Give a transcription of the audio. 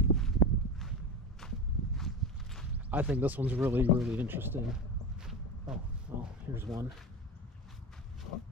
I think this one's really, really interesting. Oh, well, here's one.